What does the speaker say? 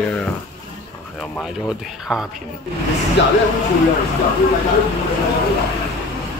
啊，又買咗啲蝦片。